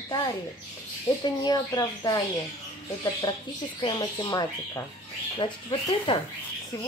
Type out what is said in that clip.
Это не оправдание, это практическая математика. Значит, вот это всего.